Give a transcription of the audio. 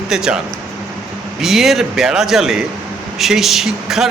চান। বিয়ের বেড়াজালে সেই শিক্ষার।